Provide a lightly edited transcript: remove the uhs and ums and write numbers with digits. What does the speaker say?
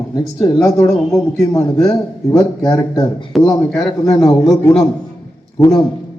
Next எல்லாத்தோட ரொம்ப முக்கியமானது your character. எல்லாமே கேரக்டர்னா என்ன? உங்க குணம். குணம்.